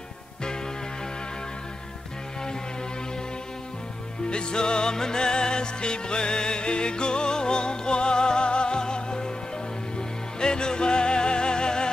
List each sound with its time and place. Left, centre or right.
4.3 s music: left